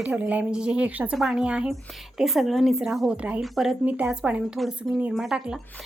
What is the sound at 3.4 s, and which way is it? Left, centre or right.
Speech, centre.